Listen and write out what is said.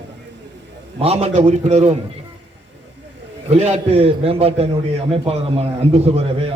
மாமன்ற உறுப்பினரும் விளையாட்டு மேம்பாட்டு அணியுடைய அமைப்பாளருமான அன்பு சகோதரர் வே.